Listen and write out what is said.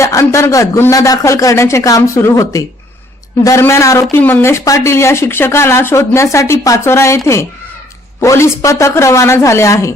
अंतर्गत गुन्हा दाखल करण्याचे काम सुरू होते. दरम्यान आरोपी मंगेश पाटील या शिक्षकाला शोधण्यासाठी पाचोरा येथे पोलीस पथक रवाना झाले आहे.